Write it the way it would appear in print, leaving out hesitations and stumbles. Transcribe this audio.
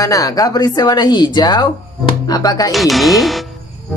Manakah perisai warna hijau? Apakah ini?